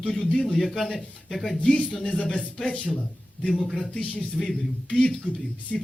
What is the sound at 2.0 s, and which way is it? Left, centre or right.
Speech, left.